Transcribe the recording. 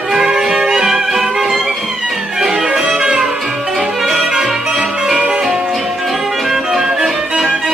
(no speech)